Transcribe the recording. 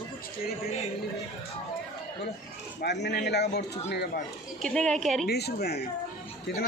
कुछ चेरी फेरी इमली बोलो, बाद में नहीं मिलेगा बोर्ड छूटने के बाद। कितने का है कैरी? 20 रुपए हैं। कितना?